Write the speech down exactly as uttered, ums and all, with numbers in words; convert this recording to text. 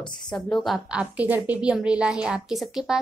सब लोग आप आपके घर पे भी अम्ब्रेला है, आपके सबके पास।